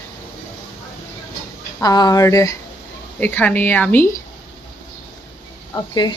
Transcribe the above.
আর এখানে আমি। ওকে।